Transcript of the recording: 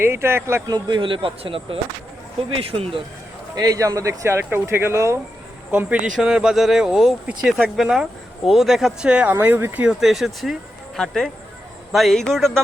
এইটা 1,90,000 হলে পাচ্ছেন আপনারা, খুবই সুন্দর। এই যে আমরা দেখছি আরেকটা উঠে গেল কম্পিটিশনের বাজারে, ও পিছিয়ে থাকবে না, ও দেখাচ্ছে আমিও বিক্রি হতে এসেছি হাটে। ভাই, এই গরুটার দাম?